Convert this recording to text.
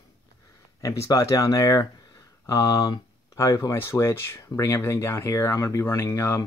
Empty spot down there. Probably put my switch, bring everything down here. I'm going to be running